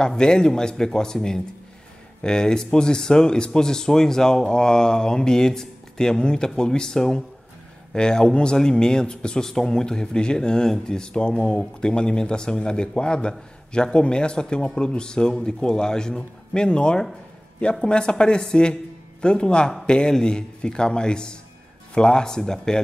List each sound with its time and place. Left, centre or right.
0.0 s speech: centre